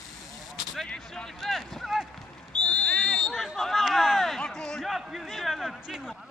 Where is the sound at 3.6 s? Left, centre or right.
Centre.